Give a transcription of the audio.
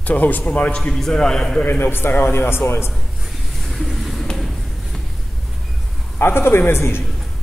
To už pomaličky vyzerá jak verejné obstarávanie na Slovensku. Ako to vieme znížiť?